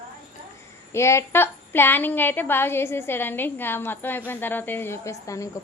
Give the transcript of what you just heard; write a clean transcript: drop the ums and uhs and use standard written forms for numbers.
ఎట్టో ప్లానింగ్ అయితే బాగా చేసేసాడండి. ఇంకా మొత్తం అయిపోయిన తర్వాత అయితే చూపిస్తాను. ఇంకా.